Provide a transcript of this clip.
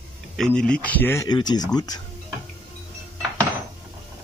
Any leak here, everything is good.